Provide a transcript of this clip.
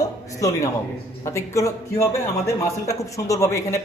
Slowly নামাবো। তাতে কি হবে, আমাদের মাসেলটা খুব সুন্দরভাবে এখানে।